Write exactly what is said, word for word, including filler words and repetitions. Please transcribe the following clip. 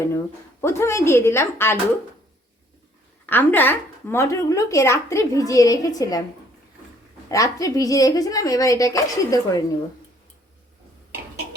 নেব। প্রথমে দিয়ে দিলাম আলু। আমরা মটরগুলোকে রাত্রে ভিজিয়ে রেখেছিলাম, রাত্রে ভিজিয়ে রেখেছিলাম। এবার এটাকে সিদ্ধ করে নেব।